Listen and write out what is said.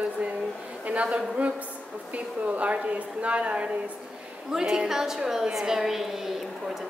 And other groups of people, artists, not artists. Multicultural is very important.